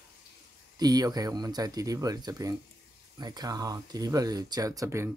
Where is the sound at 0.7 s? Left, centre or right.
Centre.